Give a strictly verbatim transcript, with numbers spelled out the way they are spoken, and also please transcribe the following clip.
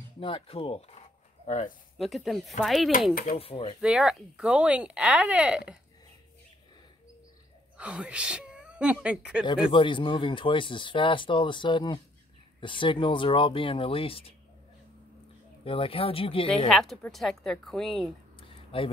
Not cool. All right. Look at them fighting. Go for it. They are going at it. Oh, oh my goodness. Everybody's moving twice as fast all of a sudden. The signals are all being released. They're like, how'd you get here? They have to protect their queen. I even